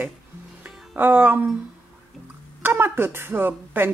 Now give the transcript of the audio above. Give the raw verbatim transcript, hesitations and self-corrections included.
Um, cam atât pentru.